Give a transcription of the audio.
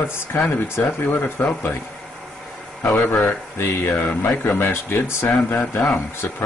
It's kind of exactly what it felt like. However, the micromesh did sand that down.